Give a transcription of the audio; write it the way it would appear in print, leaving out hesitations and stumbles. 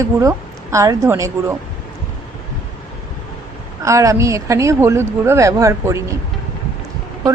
গুঁড়ো আর ধনে গুঁড়ো। আর আমি এখানে হলুদ গুঁড়ো ব্যবহার করিনি।